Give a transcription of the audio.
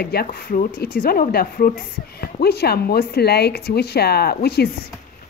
Jackfruit, it is one of the fruits which are most liked, which is